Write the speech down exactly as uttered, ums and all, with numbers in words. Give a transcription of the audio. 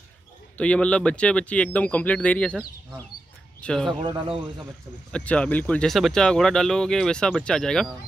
तो ये मतलब बच्चे बच्ची एकदम कंप्लीट दे रही है सर? हाँ। अच्छा, जैसा घोड़ा डालो वैसा बच्चा बच्चा। अच्छा बिल्कुल, जैसा बच्चा घोड़ा डालोगे वैसा बच्चा आ जाएगा। हाँ।